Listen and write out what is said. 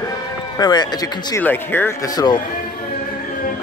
Anyway, as you can see, like here, this little